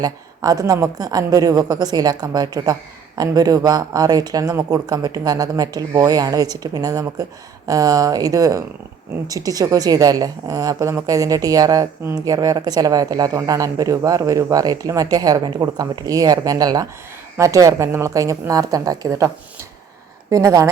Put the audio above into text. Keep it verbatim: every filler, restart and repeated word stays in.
അത് നമുക്ക് അൻപത് രൂപക്കൊക്കെ സെയിലാക്കാൻ പറ്റും കേട്ടോ. അൻപത് രൂപ ആ റേറ്റിലാണ് നമുക്ക് കൊടുക്കാൻ പറ്റും. കാരണം അത് മെറ്റൽ ബോയാണ് വെച്ചിട്ട് പിന്നെ നമുക്ക് ഇത് ചുറ്റിച്ചൊക്കെ ചെയ്തതല്ലേ, അപ്പോൾ നമുക്ക് അതിന്റെ T R gear വയറൊക്കെ ചിലവായതല്ലേ. അതുകൊണ്ടാണ് അൻപത് രൂപ അറുപത് രൂപ റേറ്റിൽ മറ്റേ ഹെയർ ബാൻഡ് കൊടുക്കാൻ പറ്റുള്ളൂ. ഈ ഹെയർ ബാൻഡല്ല, മറ്റേ ഹെയർ ബാൻഡ് നമ്മൾ കഴിഞ്ഞ നേരത്തെ ഉണ്ടാക്കിയത് കേട്ടോ. പിന്നെ അതാണ്.